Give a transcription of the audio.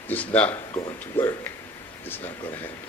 It's not going to work. It's not going to happen.